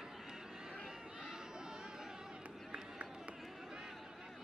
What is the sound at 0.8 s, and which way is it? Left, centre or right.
Chatter, centre.